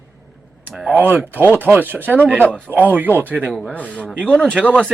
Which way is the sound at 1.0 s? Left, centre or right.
Right.